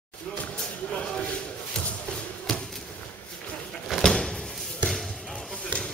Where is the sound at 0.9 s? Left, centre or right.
Centre.